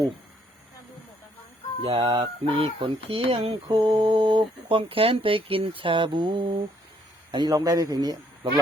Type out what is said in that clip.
อยากมีคนเคียงคู่ ควงแขนไปกินชาบู อันนี้ร้องได้ไหมเพลงนี้ลอง